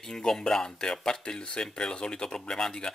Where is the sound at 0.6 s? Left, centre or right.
Left.